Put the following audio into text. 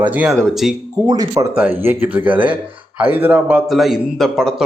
ரஜினிகாந்தை வச்சு கூலி படத்தை இயக்கிட்டு இருக்காரு. ஹைதராபாத்தில் இந்த படத்தோட.